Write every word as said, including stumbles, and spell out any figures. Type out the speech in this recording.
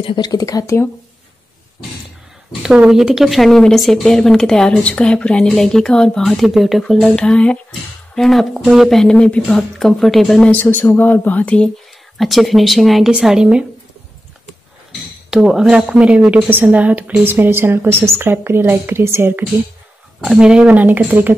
करके दिखाती हूँ। तो ये देखिए फ्रेंड, ये मेरा शेप वेयर बन के तैयार हो चुका है पुरानी लेगी का और बहुत ही ब्यूटीफुल लग रहा है। फ्रेंड, आपको ये पहनने में भी बहुत कंफर्टेबल महसूस होगा और बहुत ही अच्छी फिनिशिंग आएगी साड़ी में। तो अगर आपको मेरा वीडियो पसंद आया हो तो प्लीज़ मेरे चैनल को सब्सक्राइब करिए, लाइक करिए, शेयर करिए और मेरा ये बनाने का तरीका।